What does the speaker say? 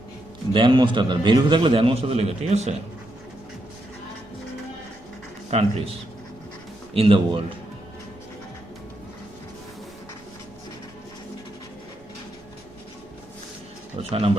Than most other, very few থাকলে দেন most other লিখে, ঠিক আছে? Countries in the world. 6 number.